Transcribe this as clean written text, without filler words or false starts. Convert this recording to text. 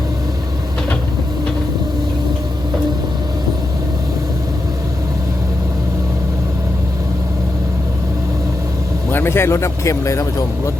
เหมือนไม่ใช่รถน้ำเค็มเลยท่านผู้ชมรถ